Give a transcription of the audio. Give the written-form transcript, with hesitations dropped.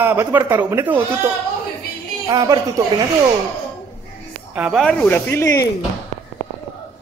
Lepas tu baru taruh benda tu, tutup. Ah, baru tutup dengan tu. Ah, barulah feeling.